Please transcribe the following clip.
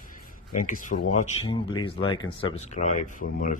Thanks for watching. Please like and subscribe for more.